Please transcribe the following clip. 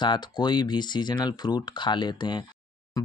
साथ कोई भी सीजनल फ्रूट खा लेते हैं।